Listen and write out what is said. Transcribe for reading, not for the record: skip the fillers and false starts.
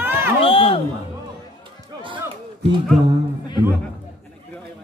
Keluar. 3-2.